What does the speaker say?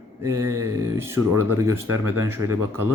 Oraları göstermeden şöyle bakalım.